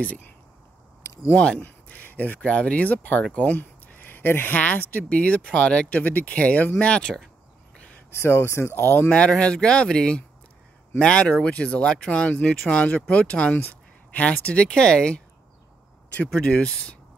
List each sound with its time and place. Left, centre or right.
1.0 s a sound: left
1.3 s speech: left
3.3 s a sound: left
4.6 s speech: left
8.1 s speech: left
8.8 s speech: left
9.4 s speech: centre
16.3 s speech: left